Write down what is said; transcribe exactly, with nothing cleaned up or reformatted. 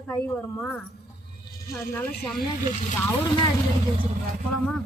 கை வருமா, அதனால செம்மையாக கிழிச்சிக்கிட்டேன். அவருமே அடிக்கடி கிழிச்சிருப்பார். போலாமா?